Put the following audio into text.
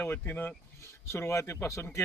वतीनं सुरुवातीपासून.